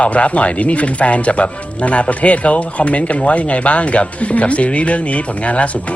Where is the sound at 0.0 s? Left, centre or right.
Left.